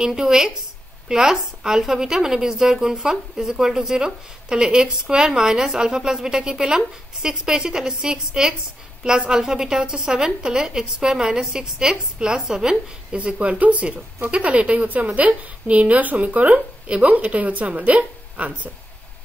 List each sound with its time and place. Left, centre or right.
0.0 s a woman's voice: centre
13.2 s a woman's voice: right